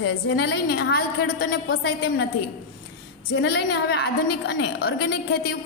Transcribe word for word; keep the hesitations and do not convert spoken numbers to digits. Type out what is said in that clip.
જેને લઈને હાલ ખેડૂતોને પોસાય તેમ નથી. જેને લઈને હવે આધુનિક અને ઓર્ગેનિક ખેતી.